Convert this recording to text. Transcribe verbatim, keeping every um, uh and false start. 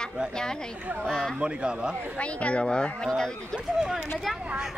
Right. ညာဆိုရင် အာမော်နီကာပါ မနီကာ ပါ မနီကာလို့ကြည့်။